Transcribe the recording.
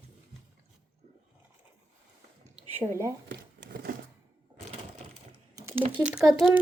Şöyle. Bu KitKat'ın.